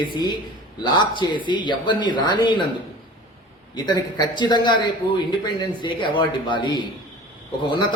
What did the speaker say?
Lock చేసి ఎవరిని రానినందుకు ఇతనికి ఖచ్చితంగా రేపు ఇండిపెండెన్స్ డేకి అవార్డు ఇవ్వాలి. ఒక ఉన్నత.